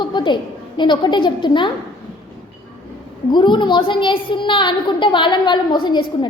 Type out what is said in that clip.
నేను ఒకటే చెప్తున్నా, గురువును మోసం చేస్తున్నా అనుకుంటే వాళ్ళని వాళ్ళు మోసం చేసుకున్నట్టు.